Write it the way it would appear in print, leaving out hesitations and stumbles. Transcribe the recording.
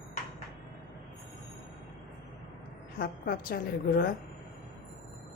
Half cup চালের গুঁড়া।